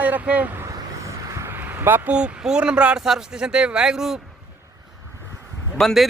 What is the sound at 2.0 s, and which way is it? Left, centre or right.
Speech, right.